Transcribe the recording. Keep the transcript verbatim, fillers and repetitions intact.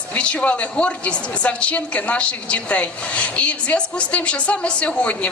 Відчували гордість за вчинки наших дітей. І в зв'язку з тим, що саме сьогодні.